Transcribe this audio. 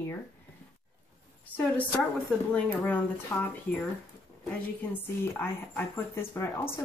Here. So to start with the bling around the top here, as you can see, I put this, but I also